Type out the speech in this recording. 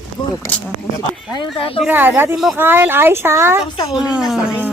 Birada, di mo Kyle, Aisha.